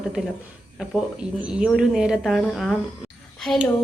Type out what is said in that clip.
അപ്പോൾ ഈ ഒരു നേരത്താണ് ആ. ഹലോ.